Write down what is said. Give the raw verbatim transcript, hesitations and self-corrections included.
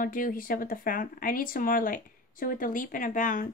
Do, he said with a frown. I need some more light. So with a leap and a bound.